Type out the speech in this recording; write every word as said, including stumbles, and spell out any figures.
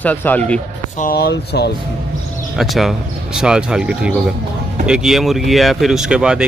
सात साल की? साल साल की। अच्छा, साल साल की, ठीक हो गया। एक ये मुर्गी है, फिर उसके बाद।